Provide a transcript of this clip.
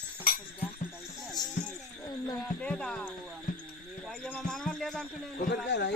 లేదా అయ్యమ్మ మనం లేదంటున్నాను.